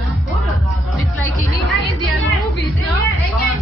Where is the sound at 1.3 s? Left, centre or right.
Centre.